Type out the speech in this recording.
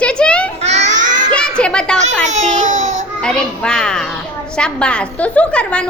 છે? ક્યાં છે, બતાવો તો આરતી. અરે વાહ, શાબાશ. તો શું કરવાનું?